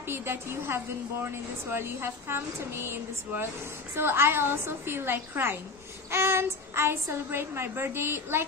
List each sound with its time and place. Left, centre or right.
0.1 s a woman's voice: right